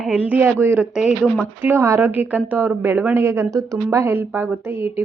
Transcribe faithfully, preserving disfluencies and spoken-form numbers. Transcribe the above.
ಹೆಲ್ದಿಯಾಗೂ ಇರುತ್ತೆ. ಇದು ಮಕ್ಕಳು ಆರೋಗ್ಯಕ್ಕಂತೂ, ಅವ್ರ ಬೆಳವಣಿಗೆಗಂತೂ ತುಂಬ ಹೆಲ್ಪ್ ಆಗುತ್ತೆ ಈ.